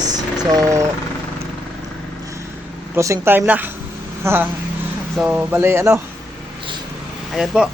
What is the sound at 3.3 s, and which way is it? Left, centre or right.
A woman's voice, right.